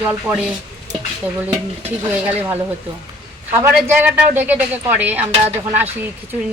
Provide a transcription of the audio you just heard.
জল পড়ে, তাই বলি ঠিক হয়ে গেলে ভালো হতো। খাবারের জায়গাটাও ডেকে ডেকে করে, আমরা যখন আসি খিচুড়ি।